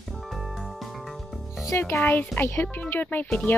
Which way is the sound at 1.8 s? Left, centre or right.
Left.